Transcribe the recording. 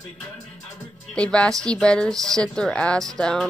They vastly better sit their ass down.